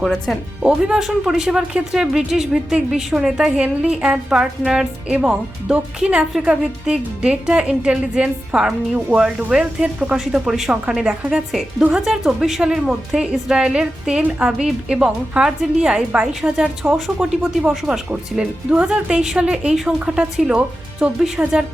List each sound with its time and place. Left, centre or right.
0.0 s speech: centre
0.8 s a woman's voice: centre
12.0 s a woman's voice: centre